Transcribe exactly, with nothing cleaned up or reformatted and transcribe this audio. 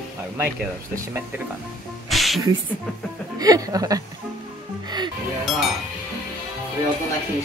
まあ、うまいけどちょっと湿ってるかな。これはこれ大人禁止。